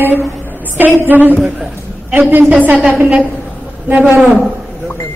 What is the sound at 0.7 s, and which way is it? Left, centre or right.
A woman's voice, right.